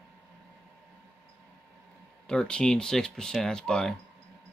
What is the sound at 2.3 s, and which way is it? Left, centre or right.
Speech, centre.